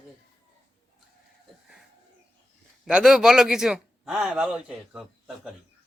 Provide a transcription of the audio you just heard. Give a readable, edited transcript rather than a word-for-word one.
দাদু বলো কিছু। হ্যাঁ, ভালো হয়েছে খুব তরকারি।